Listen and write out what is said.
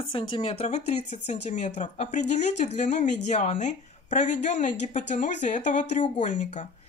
Сантиметров и 30 сантиметров. Определите длину медианы, проведенной гипотенузе этого треугольника.